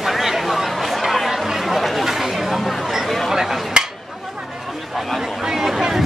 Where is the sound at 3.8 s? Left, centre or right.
Right.